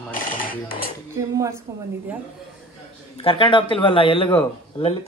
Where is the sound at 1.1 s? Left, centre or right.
Centre.